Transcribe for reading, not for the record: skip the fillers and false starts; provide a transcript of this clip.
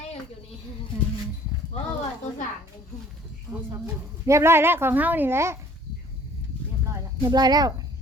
อยู่นี่ ว่าตัวสั่ง เรียบร้อยแล้วของเฮานี่แหละ เรียบร้อยแล้ว เรียบร้อยแล้ว